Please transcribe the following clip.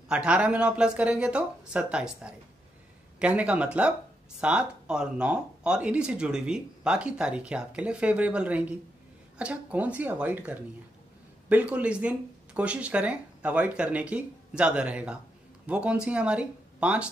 18 में 9 प्लस करेंगे तो 27 तारीख। कहने का मतलब 7 और 9 और इन्हीं से जुड़ी हुई बाकी तारीखें आपके लिए फेवरेबल रहेंगी। अच्छा, कौन सी अवॉइड करनी है? बिल्कुल इस दिन कोशिश करें अवॉइड करने की, ज़्यादा रहेगा। वो कौन सी है हमारी? 5।